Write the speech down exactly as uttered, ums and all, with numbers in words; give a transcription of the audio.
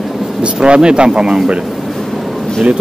Беспроводные там, по-моему, были. Или тут?